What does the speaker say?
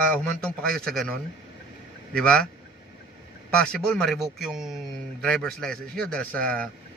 Humantong pa kayo sa ganon, di ba? Possible ma-revoke yung driver's license nyo dahil sa